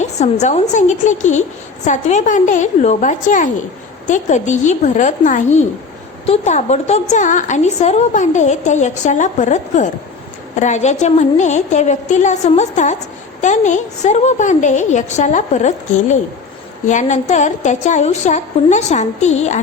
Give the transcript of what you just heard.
समजावून सांगितले की सातवे भांडे लोभाचे आहे, ते कधीही भरत नाही. तू ताबडतोब जा आणि सर्व भांडे त्या यक्षाला परत कर. राजाचे म्हणणे त्या व्यक्तीला समजताच त्याने सर्व भांडे यक्षाला परत केले. यानंतर त्याच्या आयुष्यात पुन्हा शांती.